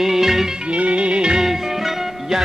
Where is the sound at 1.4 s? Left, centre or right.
Centre.